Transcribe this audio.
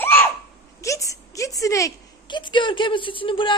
Git, git sinek. Git Görkem'in sütünü bırak.